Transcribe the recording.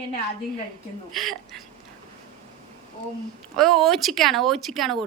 എന്നെ ആദ്യം കഴിക്കുന്നു. ഓച്ചിക്കാണ്.